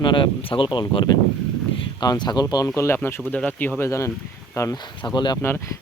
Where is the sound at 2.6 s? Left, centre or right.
Left.